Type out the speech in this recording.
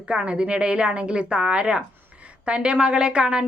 ഇതിനിടയിലാണെങ്കിൽ താര തന്റെ മകളെ കാണാൻ.